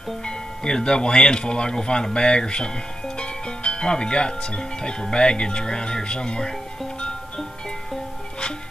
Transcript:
Get a double handful, I'll go find a bag or something. Probably got some paper baggage around here somewhere.